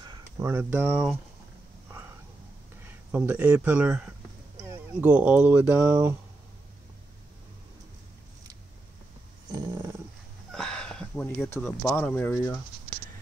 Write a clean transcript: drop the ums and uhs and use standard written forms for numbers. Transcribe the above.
Run it down from the A pillar, go all the way down, and when you get to the bottom area,